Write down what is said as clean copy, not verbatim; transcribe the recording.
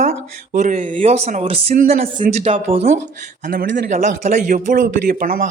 ஒரு யோசனை, ஒரு சிந்தனை செஞ்சுட்டா போதும், அந்த மனிதனுக்கு அல்லாஹ் தஆலா எவ்வளோ பெரிய பணமாக.